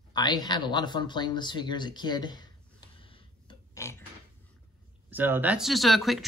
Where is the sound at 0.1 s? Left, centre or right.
Centre.